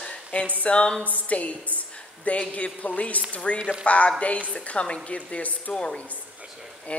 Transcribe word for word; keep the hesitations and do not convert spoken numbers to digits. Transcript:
In some states, they give police three to five days to come and give their stories. I see.